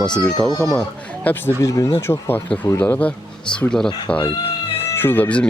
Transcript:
Bir tavuk ama hepsi de birbirinden çok farklı huylara ve suylara sahip. Şurada bizim.